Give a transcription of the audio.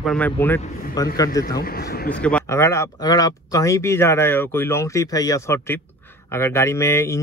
पर मैं बोनेट बंद कर देता हूँ। उसके बाद अगर आप कहीं भी जा रहे हो, कोई लॉन्ग ट्रिप है या शॉर्ट ट्रिप, अगर गाड़ी में।